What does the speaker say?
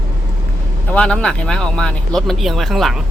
แต่ว่าน้ำหนักเห็นไหมออกมาเนี่ยรถมันเอียงไว้ข้างหลัง